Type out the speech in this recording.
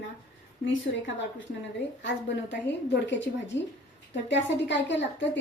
मी सुरेखा बाळकृष्ण नगरे आज बनवत आहे दोडक्याची भाजी. तर त्यासाठी काय काय लागतं ते.